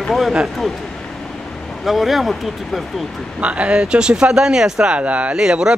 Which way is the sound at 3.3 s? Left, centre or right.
Right.